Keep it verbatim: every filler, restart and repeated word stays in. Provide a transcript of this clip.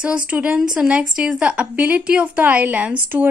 So students, so next is the ability of the eye lens to.